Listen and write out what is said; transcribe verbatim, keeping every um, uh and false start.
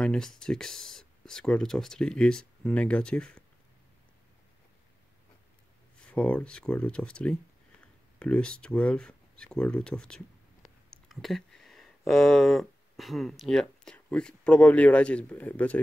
Minus six square root of three is negative four square root of three plus twelve square root of two. Okay, uh, yeah, we probably write it better.